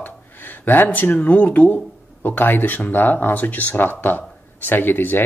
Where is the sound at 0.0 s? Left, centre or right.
Left.